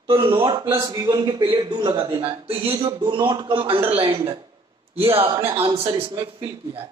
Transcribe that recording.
तो not plus V1 के पहले डू लगा देना है। तो ये जो do not come underlined है, ये आपने आंसर इसमें फिल किया है।